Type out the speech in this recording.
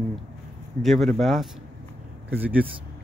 Give it a bath because it gets